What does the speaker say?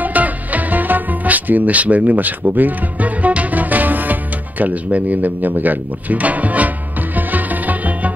Στην σημερινή μας εκπομπή καλεσμένη είναι μια μεγάλη μορφή.